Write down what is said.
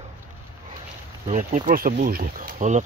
Это не просто булыжник, он.